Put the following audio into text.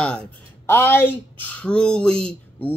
I truly